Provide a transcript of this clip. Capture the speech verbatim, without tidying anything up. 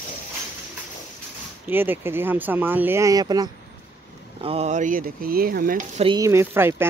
ये देखें जी, हम सामान ले आए अपना और ये देखें, ये हमें फ्री में फ्राई पैन।